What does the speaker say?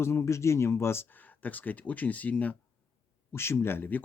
Убеждениям вас, так сказать, очень сильно ущемляли. В